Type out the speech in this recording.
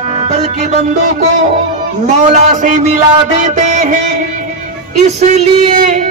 बल्कि बंदों को मौला से मिला देते हैं। इसलिए।